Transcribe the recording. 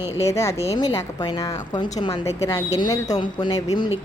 లేదా అదేమీ లేకపోయినా కొంచెం మన దగ్గర గిన్నెలు తోముకునే విమ్.